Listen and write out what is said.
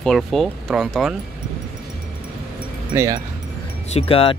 Volvo Tronton. Ini ya. Juga.